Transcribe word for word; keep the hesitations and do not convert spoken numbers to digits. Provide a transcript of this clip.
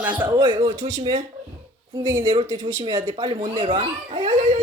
나서 어이, 어, 조심해. 궁뎅이 내려올 때 조심해야 돼. 빨리 못 내려와. 아야야야.